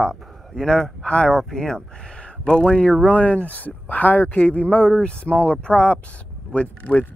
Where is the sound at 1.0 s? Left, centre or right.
Left.